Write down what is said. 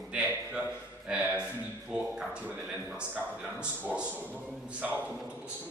Deck, Filippo, campione dell'Endurance Cup dell'anno scorso. Dopo un salotto molto costruttivo.